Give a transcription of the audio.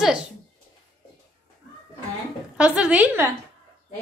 Hazır. He? Hazır değil mi?